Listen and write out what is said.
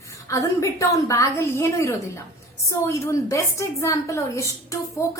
ಅದನ್ನ ಬಿಟ್ಟು ಅವ್ನ ಬ್ಯಾಗ್ ಅಲ್ಲಿ ಏನೂ ಇರೋದಿಲ್ಲ. ಸೊ ಇದೊಂದು ಬೆಸ್ಟ್ ಎಕ್ಸಾಂಪಲ್, ಅವ್ರು ಎಷ್ಟು ಫೋಕಸ್.